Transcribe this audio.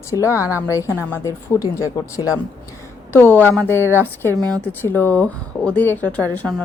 আর আমরা এখানে আমাদের ফুড এনজয় করছিলাম। তো আমাদের আজকের মেনুতে ছিল ওদের একটা ট্র্যাডিশনাল।